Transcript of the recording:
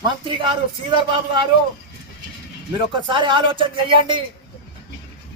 మంత్రి గారు శ్రీధర్ బాబు గారు, మీరు ఒక్కసారి ఆలోచన చేయండి.